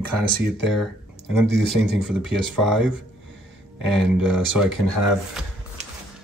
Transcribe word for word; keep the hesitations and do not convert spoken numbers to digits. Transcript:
Kind of see it there. I'm gonna do the same thing for the P S five, and uh, so I can have